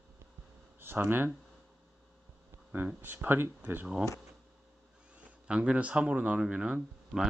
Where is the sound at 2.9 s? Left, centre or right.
Right.